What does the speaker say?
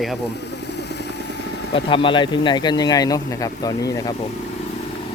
ครับผม ว่าทำอะไรถึงไหนกันยังไงเนาะนะครับ ตอนนี้นะครับผม